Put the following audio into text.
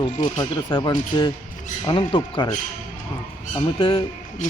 उद्धव ठाकरे साहेबांचे अनंत उपकार आहेत. आम्ही ते.